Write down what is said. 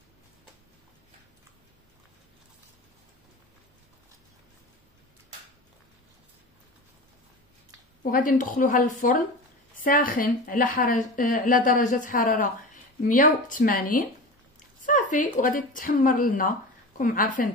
وغادي ندخلوها للفرن ساخن على درجه حرارة 180 صافي، وغادي تحمر لنا. كم عارفين.